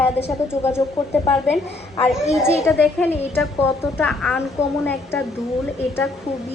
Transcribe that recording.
ভাইয়াদের সাথে যোগাযোগ করতে পারবেন। আর এই যে এটা দেখেন, এটা কতটা আনকমন একটা দুল, এটা খুবই।